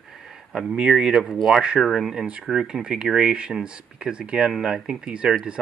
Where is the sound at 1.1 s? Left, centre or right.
Centre.